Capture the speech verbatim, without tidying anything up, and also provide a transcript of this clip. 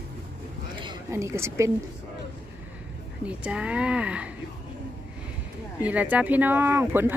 อันนี้ก็สิเป็น นี่จ้า นี่ละจ้าพี่น้องผล